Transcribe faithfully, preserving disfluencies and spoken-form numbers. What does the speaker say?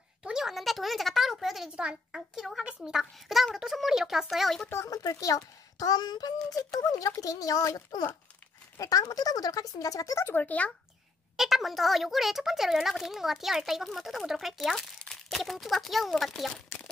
돈이 왔는데 돈은 제가 따로 보여드리지도 않, 않기로 하겠습니다. 그 다음으로 또 선물이 이렇게 왔어요. 이것도 한번 볼게요. 덤 편지 또분 이렇게 돼 있네요. 이것도 뭐 일단 한번 뜯어보도록 하겠습니다. 제가 뜯어주고 올게요. 일단 먼저 요거를 첫 번째로 열라고 돼 있는 것 같아요. 일단 이거 한번 뜯어보도록 할게요. 되게 봉투가 귀여운 것 같아요.